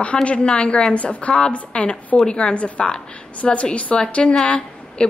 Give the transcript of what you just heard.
109 grams of carbs and 40 grams of fat. So that's what you select in there. It